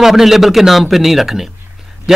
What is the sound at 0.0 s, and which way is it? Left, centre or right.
A man's voice, centre.